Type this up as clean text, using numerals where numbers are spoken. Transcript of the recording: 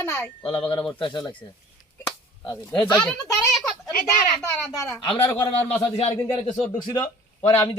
নাই। কলা বাগানে মোর পেশা লাগছে। আরে না, দাঁড়াইয়া কথা, দাঁড়া দাঁড়া দাঁড়া। আমরা আর করে মাথা দিছি, আরেকদিন গাড়িতে চোর ঢুকছিল, পরে আমি।